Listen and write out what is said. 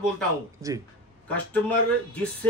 बोलता हूँ जी, कस्टमर जिससे।